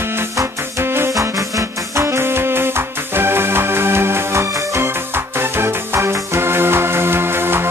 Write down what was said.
(no speech)